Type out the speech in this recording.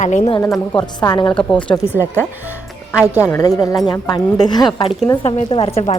തലേന്ന് തന്നെ നമുക്ക് കുറച്ച് സാധനങ്ങളൊക്കെ പോസ്റ്റ് ഓഫീസിലൊക്കെ അയക്കാനുണ്ട്. ഇതെല്ലാം ഞാൻ പണ്ട് പഠിക്കുന്ന സമയത്ത് വരച്ച.